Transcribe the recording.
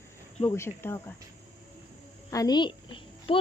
बघू शकता हो का. आणि.